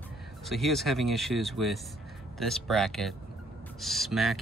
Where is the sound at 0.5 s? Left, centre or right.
Centre.